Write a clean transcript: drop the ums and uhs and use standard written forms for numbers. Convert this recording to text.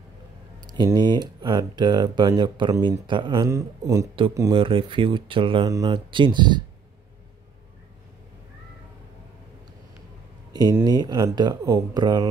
Ini ada banyak permintaan untuk mereview celana jeans. Ini ada obral.